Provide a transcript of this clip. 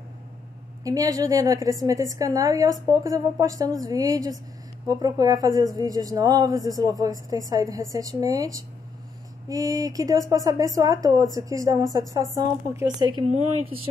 E me ajudem a dar crescimento desse canal e aos poucos eu vou postando os vídeos, vou procurar fazer os vídeos novos, os louvores que têm saído recentemente. E que Deus possa abençoar a todos. Eu quis dar uma satisfação porque eu sei que muitos tinham